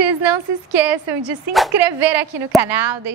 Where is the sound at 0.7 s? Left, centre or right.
Centre.